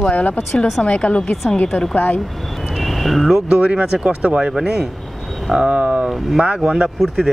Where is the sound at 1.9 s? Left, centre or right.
Left.